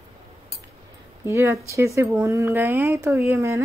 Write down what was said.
ये अच्छे से भून गए हैं तो ये मैंने।